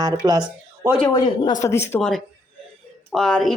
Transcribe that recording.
আর plus ওই যে নাস্তা দিছি তোমারে। আর।